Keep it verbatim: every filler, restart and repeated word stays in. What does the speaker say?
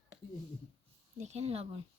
দেখেন লবণ।